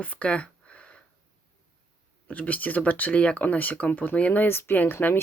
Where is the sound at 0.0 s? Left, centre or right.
Left.